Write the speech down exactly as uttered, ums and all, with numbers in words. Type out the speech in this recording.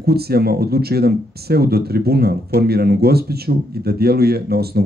Egzekucijama odlučuje jedan pseudo-tribunal formiran u Gospiću i da djeluje na osnovu.